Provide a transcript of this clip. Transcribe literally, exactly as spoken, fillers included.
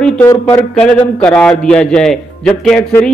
तौर पर कलअदम करार दिया जाए, जबकि अक्सरियत।